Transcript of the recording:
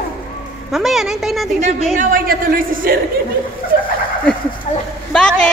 Mamaya, nahintayin natin si Jed. Inaway niya tuloy si Sherry. Bakit?